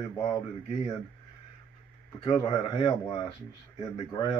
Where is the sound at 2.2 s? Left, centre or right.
Left.